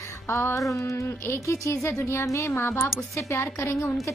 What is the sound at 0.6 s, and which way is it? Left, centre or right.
Speech, left.